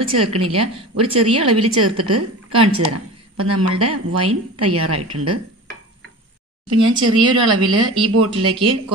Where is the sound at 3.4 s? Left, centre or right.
Right.